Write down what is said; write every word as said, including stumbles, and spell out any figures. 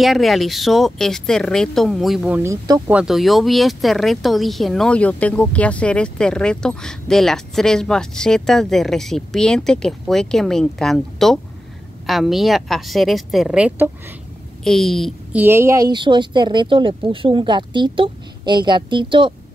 Ella realizó este reto muy bonito. Cuando yo vi este reto dije, no, yo tengo que hacer este reto de las tres macetas de recipiente, que fue que me encantó a mí hacer este reto. Y, y ella hizo este reto, le puso un gatito. El gatito.